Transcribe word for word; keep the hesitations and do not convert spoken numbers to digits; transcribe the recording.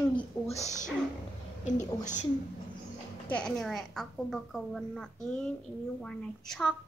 In the ocean, in the ocean. Oke, anyway, aku bakal warnain ini warna chalk.